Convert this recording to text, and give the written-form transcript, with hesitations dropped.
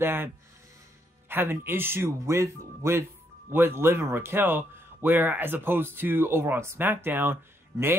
That have an issue with Liv and Raquel, where as opposed to over on SmackDown,